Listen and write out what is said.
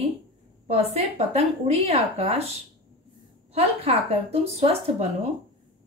प से पतंग उड़ी आकाश, फल खाकर तुम स्वस्थ बनो।